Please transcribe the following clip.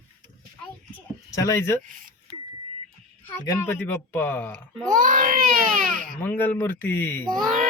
चलायचं. गणपती बाप्पा, मंगलमूर्ती.